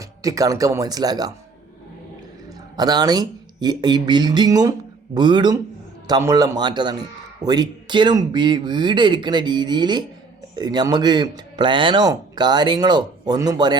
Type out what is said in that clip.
Correct കണക്കപ്പോൾ മനസ്സിലാക്കാം. അതാണ് ഈ ബിൽഡിങ്ങും വീടും തമ്മിലുള്ള മാറ്റം. ഒരിക്കലും വീട് എടുക്കുന്ന രീതിയിൽ നമുക്ക് പ്ലാനോ കാര്യങ്ങളോ ഒന്നും പറയാൻ.